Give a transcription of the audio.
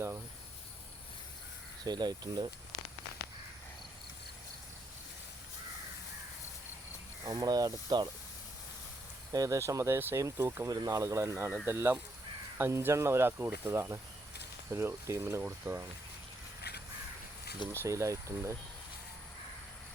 ഇതാണ് സെയിലായിട്ടുണ്ട്. നമ്മളെ അടുത്ത ആൾ ഏകദേശം അതേ സെയിം തൂക്കം വരുന്ന ആളുകൾ തന്നെയാണ്. ഇതെല്ലാം 5 എണ്ണം ഒരാൾക്ക് കൊടുത്തതാണ്, ഒരു ടീമിന് കൊടുത്തതാണ്. ഇതും സെയിലായിട്ടുണ്ട്.